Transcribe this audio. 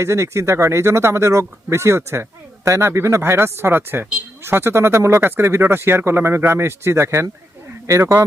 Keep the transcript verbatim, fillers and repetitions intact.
Hygienic চিন্তা করেন, এই জন্য তো আমাদের রোগ বেশি হচ্ছে, তাই না? বিভিন্ন ভাইরাস ছড়াচ্ছে। সচেতনতামূলক আজকের এই ভিডিওটা শেয়ার করলাম। আমি গ্রামে এসেছি, দেখেন এরকম।